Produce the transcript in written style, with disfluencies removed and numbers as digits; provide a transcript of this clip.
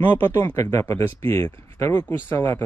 Ну а потом, когда подоспеет второй куст салата,